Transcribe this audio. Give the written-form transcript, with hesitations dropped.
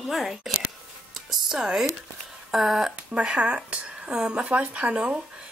I'm wearing. Okay, so my hat, a 5-panel.